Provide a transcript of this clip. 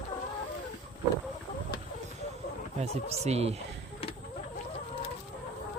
84.